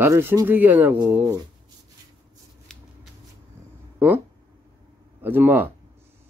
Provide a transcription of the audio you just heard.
나를 힘들게 하냐고. 어? 아줌마.